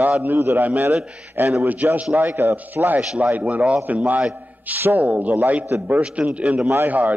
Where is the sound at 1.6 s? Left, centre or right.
Right.